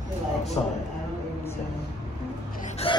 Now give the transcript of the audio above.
Oh, sorry.